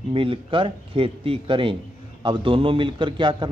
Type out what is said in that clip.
मिलकर खेती करें। अब दोनों मिलकर क्या करना?